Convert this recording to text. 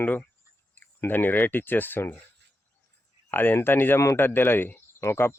దాన్ని రేట్ ఇచ్చేస్తుండు. అది ఎంత నిజం ఉంటుంది తెలియదు. ఒకప్పుడు.